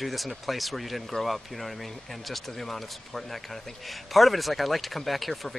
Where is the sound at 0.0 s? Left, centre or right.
Centre.